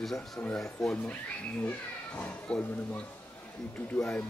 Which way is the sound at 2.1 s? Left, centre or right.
Centre.